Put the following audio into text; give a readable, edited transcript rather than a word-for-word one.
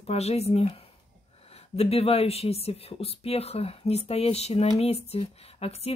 По жизни, добивающийся успеха, не стоящий на месте, активный.